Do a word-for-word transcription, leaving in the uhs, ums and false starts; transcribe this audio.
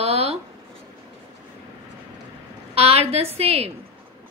Are the same.